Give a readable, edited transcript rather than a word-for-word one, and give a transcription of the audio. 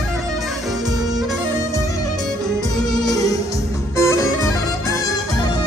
(no speech)